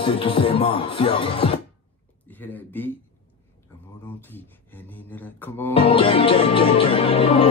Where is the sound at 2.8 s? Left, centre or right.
Centre.